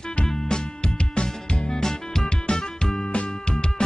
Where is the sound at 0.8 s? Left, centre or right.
Left.